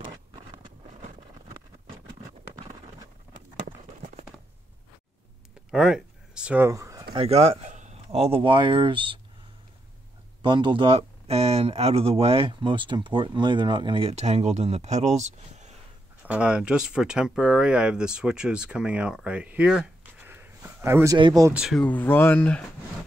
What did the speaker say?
All right, so I got all the wires bundled up and out of the way. Most importantly, they're not going to get tangled in the pedals. Just for temporary, I have the switches coming out right here. I was able to run